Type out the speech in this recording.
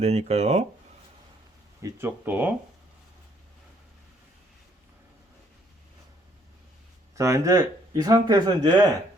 되니까요. 이쪽도. 자, 이제 이 상태에서 이제